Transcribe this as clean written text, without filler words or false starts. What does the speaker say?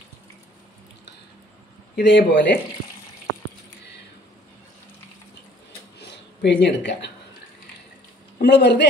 ഇതേപോലെ പിഴിഞ്ഞെടുക്കുക. നമ്മൾ വെറുതെ.